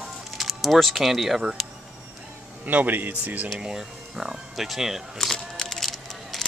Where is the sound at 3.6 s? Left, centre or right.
Centre.